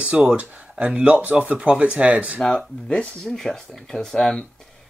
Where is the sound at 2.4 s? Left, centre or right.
Centre.